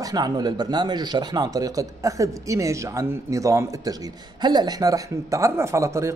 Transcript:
شرحنا عنه للبرنامج وشرحنا عن طريقة أخذ image عن نظام التشغيل. هلأ نحن رح نتعرف على طريقة.